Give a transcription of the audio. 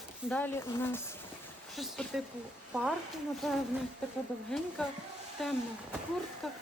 Далі у нас щось по типу парку, напевне, така довгенька, темна куртка.